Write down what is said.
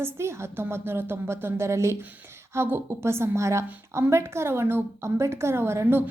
1991ರಲ್ಲಿ. ಹಾಗೂ ಉಪಸಂಹಾರ. ಅಂಬೇಡ್ಕರ್ ಅವರನ್ನು.